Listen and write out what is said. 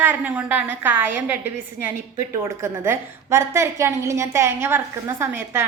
കാരണം കൊണ്ടാണ് കായം 2 പീസ് ഞാൻ ഇപ്പം ഇട്ട് കൊടുക്കുന്നത്. വറുത്തരയ്ക്കുകയാണെങ്കിൽ ഞാൻ തേങ്ങ വറുക്കുന്ന സമയത്താണ്.